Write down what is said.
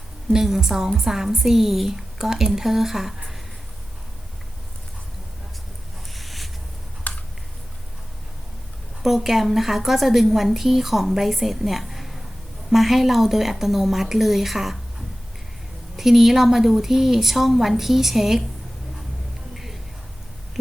1 2 3 4 ก็ Enter ค่ะ โปรแกรมนะคะก็จะดึงวันที่ของใบเสร็จเนี่ย มาให้เราโดยอัตโนมัติเลยค่ะ ทีนี้เรามาดูที่ช่องวันที่เช็ค